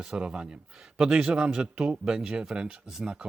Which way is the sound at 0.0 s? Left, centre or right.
Centre.